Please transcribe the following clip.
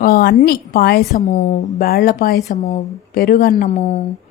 అన్నీ పాయసము, బేళ్ళ పాయసము, పెరుగన్నము.